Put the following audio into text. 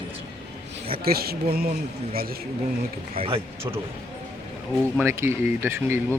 রাকেশ বর্মন রাজেশ বর্মনকে ভাই? ভাই, ছোট ভাই। ও মানে কি এইটার সঙ্গে ইনভলভ?